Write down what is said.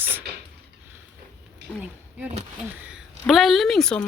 Yuring. Bular 50 ming so'm.